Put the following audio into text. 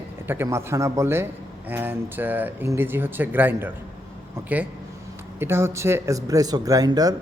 এটাকে মাথানা বলে অ্যান্ড ইংরেজি হচ্ছে গ্রাইন্ডার। ওকে, এটা হচ্ছে এসপ্রেসো গ্রাইন্ডার।